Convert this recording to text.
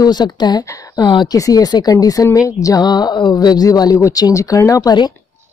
हो सकता है किसी ऐसे कंडीशन में जहां वेबजी वाले को चेंज करना पड़े।